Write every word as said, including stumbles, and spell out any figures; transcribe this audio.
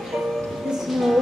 The snow.